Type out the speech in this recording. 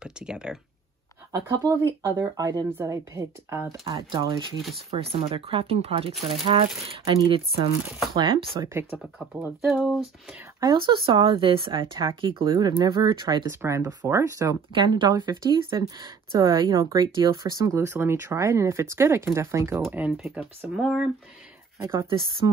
put together. A couple of the other items that I picked up at Dollar Tree just for some other crafting projects that I have, I needed some clamps, so I picked up a couple of those. I also saw this tacky glue, and I've never tried this brand before. So again, $1.50, and it's a, you know, great deal for some glue. So let me try it, and if it's good, I can definitely go and pick up some more. I got this small